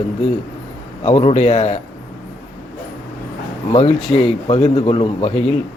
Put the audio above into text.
வந்து அவருடைய மகிழ்ச்சியை பகிர்ந்து கொள்ளும் வகையில்.